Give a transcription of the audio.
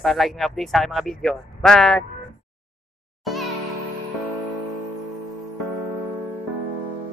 Para laging update sa aking mga video. Bye!